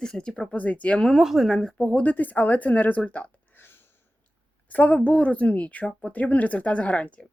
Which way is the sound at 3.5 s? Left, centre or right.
Left.